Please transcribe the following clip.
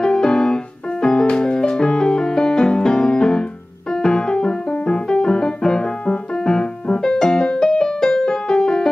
(no speech)